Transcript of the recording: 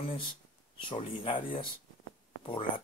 Solidarias por la.